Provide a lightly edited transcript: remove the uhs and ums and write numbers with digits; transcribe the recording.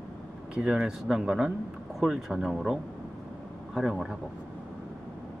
기존에 쓰던 거는 콜 전용으로 활용을 하고.